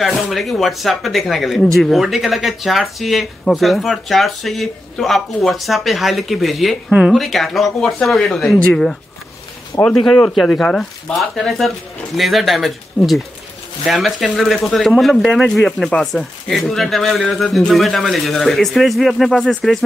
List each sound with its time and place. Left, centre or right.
0.0 s speech: centre
9.8 s speech: centre